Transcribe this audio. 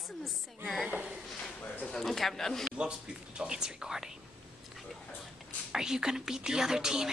Singer. Okay, I'm done. He loves people to talk. It's recording. Are you gonna beat the other team?